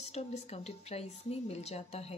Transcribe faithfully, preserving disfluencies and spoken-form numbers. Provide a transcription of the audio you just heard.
Stock discounted price में मिल जाता है।